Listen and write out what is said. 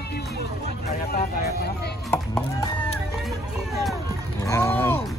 Kaya pa, kaya pa. Ayan.